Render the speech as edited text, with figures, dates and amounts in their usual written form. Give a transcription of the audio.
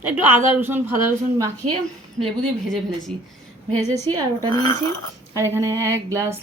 একটু আদা রসুন ফাদা রসুন মাখিয়ে লেবু দিয়ে ভেজে ফেলেছি, ভেজেছি আর ওটা নিয়েছি। আর এখানে এক গ্লাস।